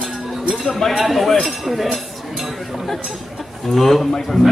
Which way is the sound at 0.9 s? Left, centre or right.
Centre.